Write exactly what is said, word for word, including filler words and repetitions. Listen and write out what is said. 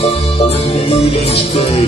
Renewed each day.